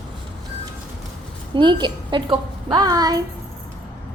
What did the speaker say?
నీకే పెట్టుకో. బాయ్.